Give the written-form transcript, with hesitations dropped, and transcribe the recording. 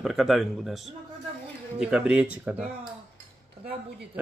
Когда він буде? Ну, когда будет? В декабре чи когда? Да. Когда будет?